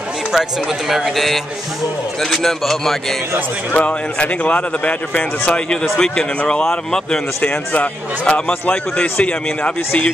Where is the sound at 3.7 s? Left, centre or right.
Left; by 7.4 s centre.